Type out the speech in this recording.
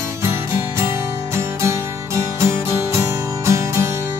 (no speech)